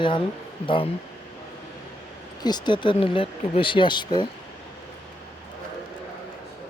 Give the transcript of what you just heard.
Real দাম। কিস্তিতে নিলে একটু বেশি আসবে।